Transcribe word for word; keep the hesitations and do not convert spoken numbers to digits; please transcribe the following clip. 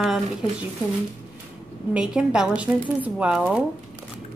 um, because you can make embellishments as well.